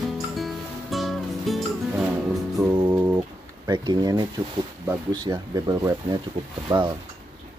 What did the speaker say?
Nah, untuk packingnya ini cukup bagus ya, bubble wrapnya cukup tebal.